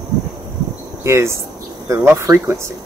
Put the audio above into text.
is the low frequency.